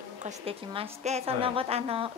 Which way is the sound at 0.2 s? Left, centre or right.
Centre.